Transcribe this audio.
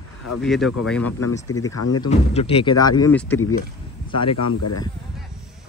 अब ये देखो भाई, हम अपना मिस्त्री दिखाएंगे तुम, जो ठेकेदार भी है मिस्त्री भी है, सारे काम कर रहे हैं।